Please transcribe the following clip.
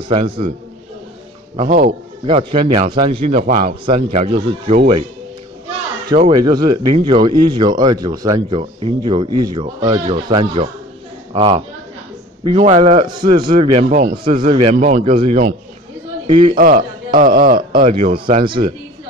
34，然后要圈两三星的话，三条就是九尾，九尾就是09192939，09192939啊。另外呢，四支连碰，四支连碰就是用12222934。